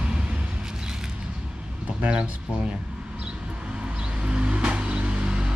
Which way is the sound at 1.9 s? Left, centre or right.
Right.